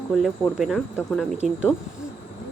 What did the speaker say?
করলে পড়বে না, তখন আমি কিন্তু।